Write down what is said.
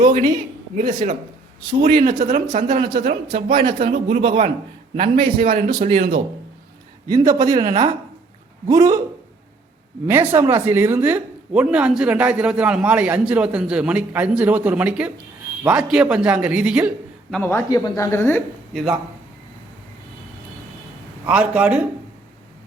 ரோகிணி, மிருகசீலம், சூரிய நட்சத்திரம், சந்திர நட்சத்திரம், செவ்வாய் நட்சத்திரம் குரு பகவான் நன்மை செய்வார் என்று சொல்லியிருந்தோம். இந்த பதிவில் என்னென்னா, குரு மேசம் ராசியிலிருந்து 1/5/2024 மாலை 5:25 மணி, 5:21 மணிக்கு வாக்கிய பஞ்சாங்க ரீதியில், நம்ம வாக்கிய பஞ்சாங்கிறது இதுதான். ஆற்காடு.